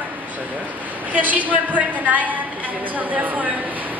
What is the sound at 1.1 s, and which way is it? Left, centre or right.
A woman's voice, right.